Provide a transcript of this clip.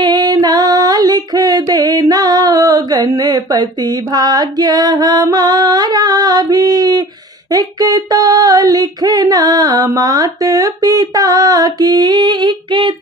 देना, लिख देना ओ गणपति भाग्य हमारा भी। एक तो लिखना मात पिता की, एक।